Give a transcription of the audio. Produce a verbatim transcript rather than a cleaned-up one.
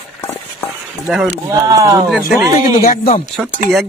দেখো রোদ্রের সত্যি কিন্তু একদম সত্যি।